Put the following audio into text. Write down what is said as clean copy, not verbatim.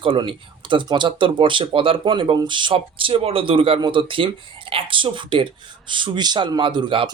Colony, অর্থাৎ 75 বর্ষে পদার্পণ এবং সবচেয়ে বড় দুর্গার মতো থিম, 100 ফুটের সুবিশাল মা দুর্গা।